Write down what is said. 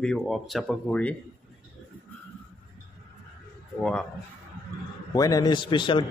View of Chapaguri. Wow. When any special